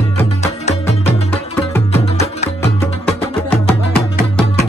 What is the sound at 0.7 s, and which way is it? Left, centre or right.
Music, centre.